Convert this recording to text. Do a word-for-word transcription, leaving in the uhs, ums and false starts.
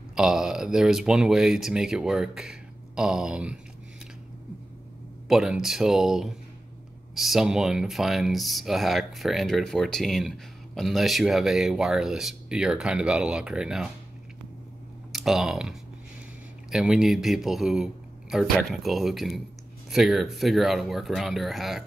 Uh, there is one way to make it work, um, but until someone finds a hack for Android fourteen, unless you have A A Wireless, you're kind of out of luck right now. Um, and we need people who are technical, who can figure figure out a workaround or a hack.